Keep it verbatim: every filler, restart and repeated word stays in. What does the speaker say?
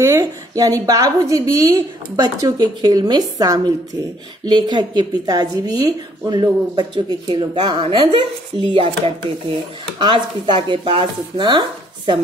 यानी बाबूजी भी बच्चों के खेल में शामिल थे। लेखक के पिताजी भी उन लोगों बच्चों के खेलों का आनंद लिया करते थे। आज पिता के पास उतना समय।